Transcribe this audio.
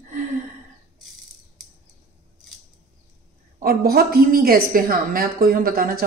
और बहुत धीमी गैस पे, हाँ मैं आपको यहाँ बताना चाहूँ।